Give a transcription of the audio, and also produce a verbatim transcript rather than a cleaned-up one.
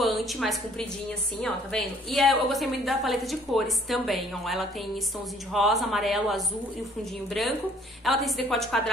Mais compridinha assim, ó, tá vendo? E eu gostei muito da paleta de cores também, ó. Ela tem esse tomzinho de rosa, amarelo, azul e um fundinho branco. Ela tem esse decote quadrado.